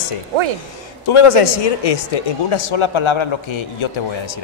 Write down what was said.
Uy. Tú me vas a decir en una sola palabra lo que yo te voy a decir.